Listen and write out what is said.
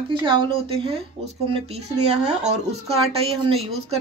के चावल होते हैं उसको हमने पीस लिया है और उसका आटा ये हमने यूज़ कर।